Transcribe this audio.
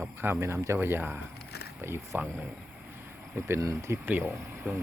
ครับข้ามแม่น้ำเจ้าพระยาไปอีกฝั่งหนึ่ง นี่เป็นที่เปลี่ยวช่วง